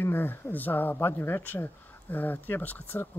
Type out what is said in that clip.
Za Badnje veče Tijebarska crkva.